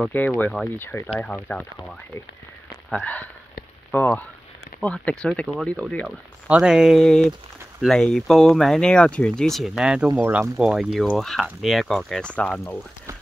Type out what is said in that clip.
個機會可以除低口罩唞下氣。唉，不過哇，滴水滴到我呢度都有。我哋嚟報名呢個團之前呢，都冇諗過要行呢一個嘅山路。